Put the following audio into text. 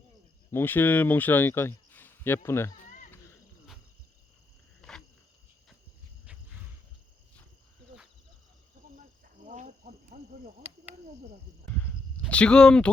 몽실몽실하니까 예쁘네. 지금.